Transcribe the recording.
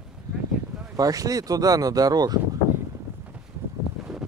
Пошли туда на дорожку.